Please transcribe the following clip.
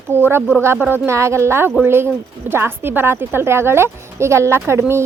ಪೂರ ಬುರ್ಗಾ ಬರೋದು ಮ್ಯಾಗೆಲ್ಲ ಗುಳ್ಳಿ ಜಾಸ್ತಿ ಬರಾತಿತ್ತಲ್ರಿ ಆಗಲೇ, ಈಗೆಲ್ಲ ಕಡ್ಮೆ.